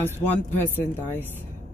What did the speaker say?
As one person dies.